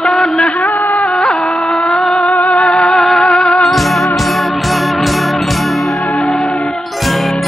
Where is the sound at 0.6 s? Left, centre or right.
Left.